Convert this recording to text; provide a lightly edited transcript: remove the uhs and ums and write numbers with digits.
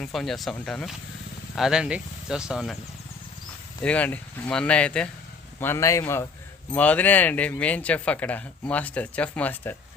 Inform చేస్తూ ఉంటాను. అదండి, చూస్తూ ఉండండి. ఇదిగోండి మా అన్నయ్య అయితే, మా అన్నయ్య మా వదినే అండి మెయిన్ చెఫ్ అక్కడ, master, chef master.